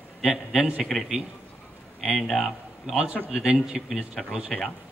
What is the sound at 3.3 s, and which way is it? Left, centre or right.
Speech, centre.